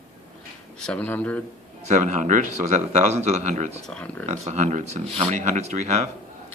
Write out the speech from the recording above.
700. 700. So is that the thousands or the hundreds? That's the hundreds. That's the hundreds. And how many hundreds do we have?